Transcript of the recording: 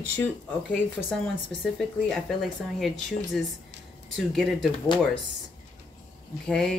Choose, okay, for someone specifically, I feel like someone here chooses to get a divorce, okay?